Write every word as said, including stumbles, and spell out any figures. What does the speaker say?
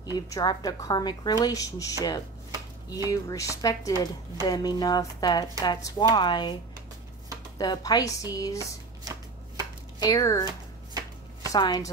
You've dropped a karmic relationship. You respected them enough that that's why the Pisces air signs.